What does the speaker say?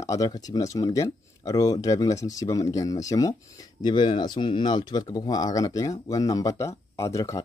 Aadhaar card-chiba na·song man·gen, aro driving license-chiba man·gen, ma·siamo. Indiba na·songna altubatgipako aganatenga, uan nambata Aadhaar card.